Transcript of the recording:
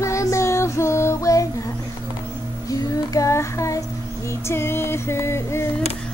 Remember when you guys need to.